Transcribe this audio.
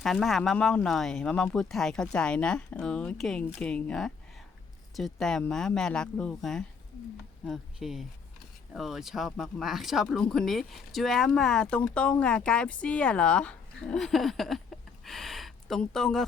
หันมาหามาม่องหน่อย มาม่องพูดไทยเข้าใจนะเออเก่งเก่งนะ จูแต้มมะแม่รักลูกนะ โอเค โอ้ชอบมาก ๆ ชอบลุงคนนี้ จูแอมมาตรงๆอ่ะกายซี่อ่ะเหรอ ตรงๆก็